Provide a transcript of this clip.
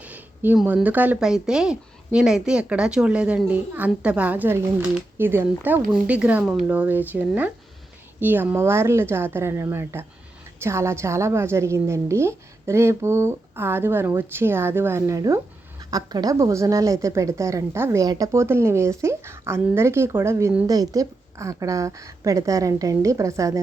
ఈ మందు కలుపు అయితే నేనైతే ఎక్కడా చూడలేదండి, అంత బాగా జరిగింది. ఇదంతా ఉండి గ్రామంలో వేచి ఉన్న ఈ అమ్మవార్ల జాతర అన్నమాట. చాలా చాలా బాగా జరిగిందండి. రేపు ఆదివారం, వచ్చే ఆదివారం నాడు అక్కడ భోజనాలు అయితే పెడతారంట. వేటపోతుల్ని వేసి అందరికీ కూడా విందు అయితే అక్కడ పెడతారంటండి ప్రసాదం.